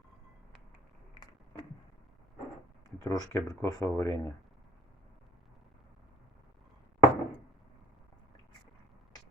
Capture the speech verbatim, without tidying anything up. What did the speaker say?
І трошки абрикосового варення.